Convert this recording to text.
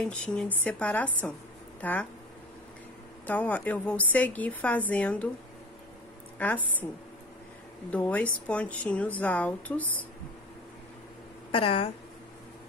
Correntinha de separação, tá? Então, ó, eu vou seguir fazendo assim, dois pontinhos altos pra